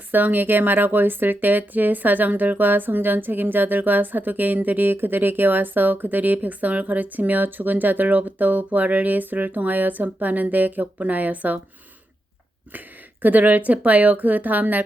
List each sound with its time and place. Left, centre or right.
0.1 s speech: right
13.2 s speech: right